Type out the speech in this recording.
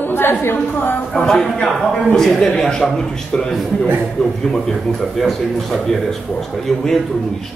Já viu. Vocês devem achar muito estranho eu vi uma pergunta dessa e não sabia a resposta. Eu entro no